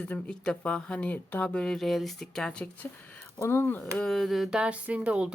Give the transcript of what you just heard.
İlk defa, hani daha böyle realistik, gerçekçi. Onun dersliğinde oldu.